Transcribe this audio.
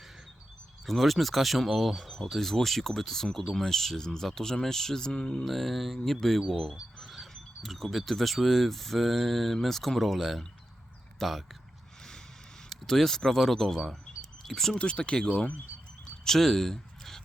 Rozmawialiśmy z Kasią o tej złości kobiet w stosunku do mężczyzn, za to, że mężczyzn nie było, że kobiety weszły w męską rolę. Tak. I to jest sprawa rodowa. I przyszło mi coś takiego, czy